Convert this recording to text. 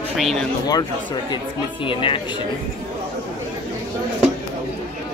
Train on the larger circuits missing in action.